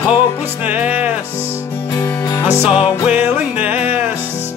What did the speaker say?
Hopelessness, I saw willingness.